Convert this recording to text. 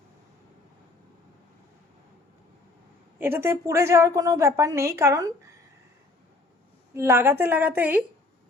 এটাতে পুড়ে যাওয়ার কোনো ব্যাপার নেই, কারণ লাগাতে লাগাতেই।